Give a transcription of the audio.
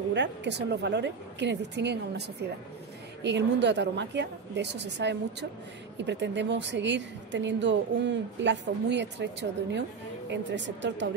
Asegurar que son los valores quienes distinguen a una sociedad. Y en el mundo de la tauromaquia de eso se sabe mucho y pretendemos seguir teniendo un lazo muy estrecho de unión entre el sector taurino.